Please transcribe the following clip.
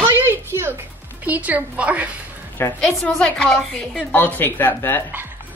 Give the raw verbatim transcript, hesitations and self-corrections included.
Oh, you eat puke. Peach or barf. Okay. It smells like coffee. I'll take that bet.